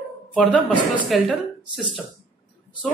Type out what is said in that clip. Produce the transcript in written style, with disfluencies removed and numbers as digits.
for the musculoskeletal system. So